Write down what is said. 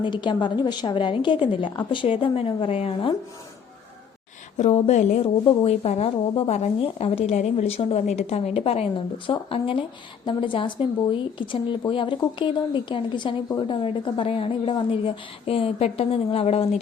വന്നിരിക്കാൻ പറഞ്ഞു. പക്ഷെ അവരാരും കേൾക്കുന്നില്ല. അപ്പോൾ ശ്വേത മേനോൻ പറയാണ്, റോബ അല്ലേ, റോബ പോയി പറ, റോബ പറഞ്ഞ് അവരെല്ലാവരെയും വിളിച്ചുകൊണ്ട് വന്നിരുത്താൻ വേണ്ടി പറയുന്നുണ്ട്. സോ അങ്ങനെ നമ്മുടെ ജാസ്മിൻ പോയി കിച്ചണിൽ പോയി അവർ കുക്ക് ചെയ്തുകൊണ്ടിരിക്കുകയാണ്. കിച്ചണിൽ പോയിട്ട് അവരോടൊക്കെ പറയുകയാണ്, ഇവിടെ വന്നിരിക്കുക, പെട്ടെന്ന് നിങ്ങൾ അവിടെ വന്നിരിക്കുക.